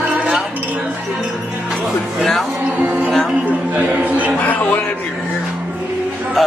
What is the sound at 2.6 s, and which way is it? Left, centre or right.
Music, right.